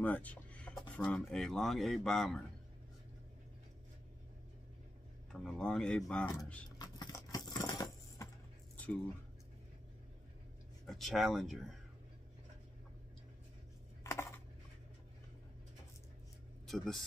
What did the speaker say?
Much from a Long A Bomber, from the Long A Bombers to a Challenger to the